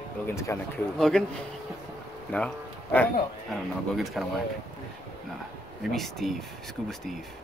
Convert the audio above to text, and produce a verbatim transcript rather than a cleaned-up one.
Logan's kind of cool. Logan? No? I don't know. I don't know. Logan's kind of whack. Nah. Maybe Steve. Scuba Steve.